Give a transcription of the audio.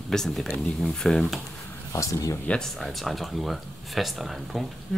Bisschen lebendigen Film aus dem Hier und Jetzt, als einfach nur fest an einem Punkt.